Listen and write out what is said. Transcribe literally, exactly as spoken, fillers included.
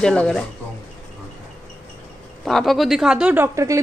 मुझे लग रहा है। पापा को दिखा दो डॉक्टर के लिए।